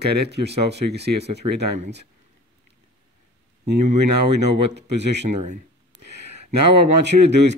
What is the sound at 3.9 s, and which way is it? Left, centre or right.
Speech, right.